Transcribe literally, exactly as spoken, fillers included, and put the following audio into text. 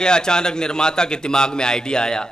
गया। अचानक निर्माता के दिमाग में आइडिया आया।